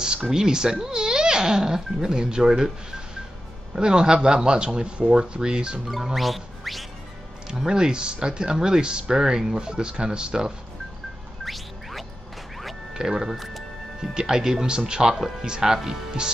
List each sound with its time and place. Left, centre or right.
0.0 s speech: right
3.7 s speech: centre
6.1 s music: centre
7.4 s speech: centre
11.4 s music: centre
12.9 s speech: centre
13.4 s music: centre
14.1 s speech: centre